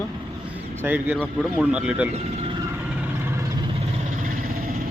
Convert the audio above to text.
Side gear box కూడా 3.5 లీటర్లు.